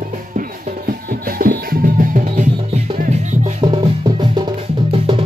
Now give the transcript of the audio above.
(no speech)